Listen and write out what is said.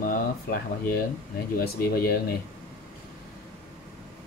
មក flash របស់យើងណា USB របស់យើងនេះ។